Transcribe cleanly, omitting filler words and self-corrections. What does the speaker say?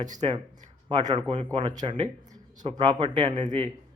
నచ్చితే మాట్లాడుకొని కొనొచ్చండి. So property అనేది.